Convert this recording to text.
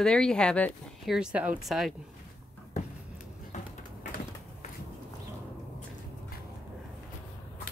There you have it. Here's the outside.